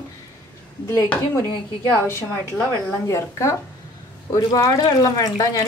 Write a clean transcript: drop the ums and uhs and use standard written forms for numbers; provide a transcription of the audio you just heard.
ഇതിലേക്ക് മുരിങ്ങയ്ക്ക് ആവശ്യമായിട്ടുള്ള വെള്ളം ചേർക്കുക. ഒരുപാട് വെള്ളം വേണ്ട, ഞാൻ